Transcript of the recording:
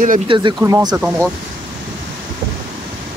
Et la vitesse d'écoulement à cet endroit.